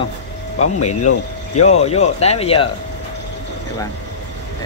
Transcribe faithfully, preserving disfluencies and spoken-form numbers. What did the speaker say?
Bóng mịn luôn. Vô vô té bây giờ các bạn.